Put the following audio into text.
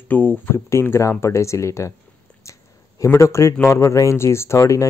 To 15 gram per deciliter. Hematocrit normal range is 39.